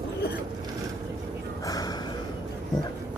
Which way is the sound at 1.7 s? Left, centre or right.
Centre.